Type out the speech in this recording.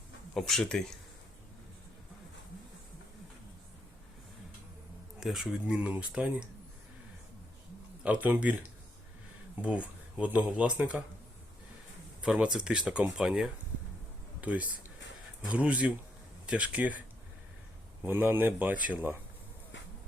Обшитий теж у відмінному стані. Автомобіль був в одного власника, фармацевтична компанія, тобто грузів тяжких вона не бачила.